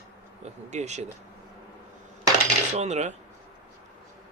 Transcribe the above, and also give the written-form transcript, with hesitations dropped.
Bakın gevşedi. Sonra.